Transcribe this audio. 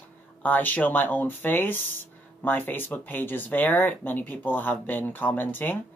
I show my own face. My Facebook page is there. Many people have been commenting.